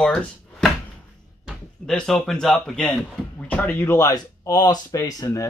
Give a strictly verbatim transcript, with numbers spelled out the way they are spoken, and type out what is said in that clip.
This opens up. Again, we try to utilize all space in this.